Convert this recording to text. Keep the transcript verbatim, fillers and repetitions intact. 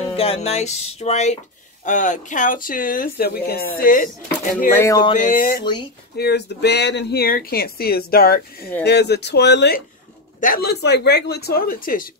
We've got nice striped uh, couches that we yes. can sit and lay on and sleep. Here's the bed in here. Can't see, it's dark. Yeah. There's a toilet. That looks like regular toilet tissue.